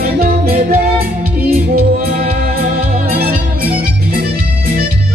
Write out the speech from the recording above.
No me ven igual.